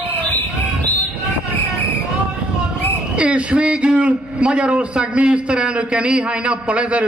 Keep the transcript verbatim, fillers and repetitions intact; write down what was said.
És végül Magyarország miniszterelnöke néhány nappal ezelőtt.